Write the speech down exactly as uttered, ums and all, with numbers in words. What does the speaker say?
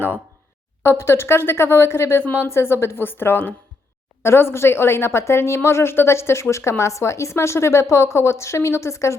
Obtocz każdy kawałek ryby w mące z obydwu stron. Rozgrzej olej na patelni, możesz dodać też łyżkę masła i smaż rybę po około trzy minuty z każdej.